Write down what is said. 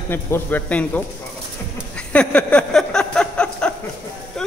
इतने फोर्स बैठते हैं इनको।